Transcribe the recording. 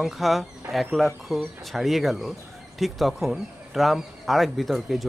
সংখ্যা 1 লক্ষ ছাড়িয়ে গেল, ঠিক তখন ট্রাম্প আরেক বিতর্কে।